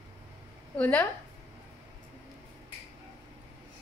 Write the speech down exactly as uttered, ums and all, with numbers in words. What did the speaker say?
Uno.